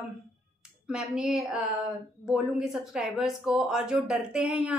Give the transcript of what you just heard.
मैं अपनी बोलूँगी सब्सक्राइबर्स को, और जो डरते हैं यहाँ।